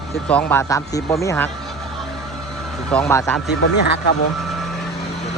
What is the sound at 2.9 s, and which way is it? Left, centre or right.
Speech, centre.